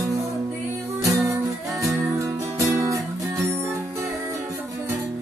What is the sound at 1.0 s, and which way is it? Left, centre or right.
Music, right.